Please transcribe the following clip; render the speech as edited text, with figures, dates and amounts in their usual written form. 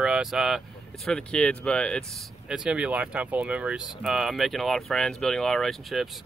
For us, it's for the kids, but it's going to be a lifetime full of memories. I'm making a lot of friends, building a lot of relationships.